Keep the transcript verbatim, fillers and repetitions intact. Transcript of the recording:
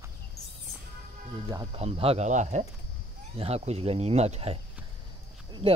ये जहाँ खंभा गड़ा है यहाँ कुछ गनीमत है।